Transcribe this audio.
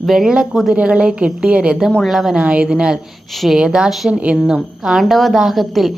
വെള്ളക്കുതിരകളെ കെട്ടിയ രഥമുള്ളവനായതിനാൽ ശ്വേതാശ്വൻ എന്നും ഖാണ്ഡവദാഹത്തിൽ